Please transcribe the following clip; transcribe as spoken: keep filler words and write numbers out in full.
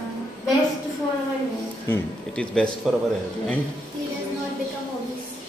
Best for our health. Hmm. It is best for our health. And He does not become obese.